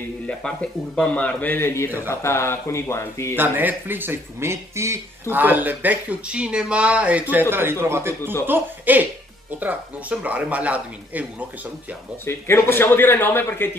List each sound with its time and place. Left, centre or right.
0.3 s speech: centre
1.6 s speech: left
3.3 s speech: right
5.3 s speech: right
7.4 s speech: right
8.5 s speech: right
12.3 s a man's voice: left